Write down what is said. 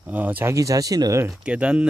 자기 자신을 깨닫는.